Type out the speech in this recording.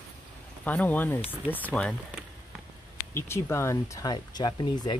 Final one is this one, Ichiban type Japanese